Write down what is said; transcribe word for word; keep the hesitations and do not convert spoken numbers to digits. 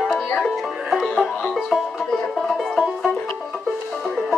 Here? Yeah, Lions. They have.